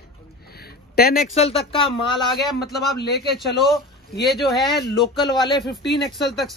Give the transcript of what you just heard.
10XL तक का माल आ गया, मतलब आप लेके चलो ये जो है लोकल वाले 15XL तक।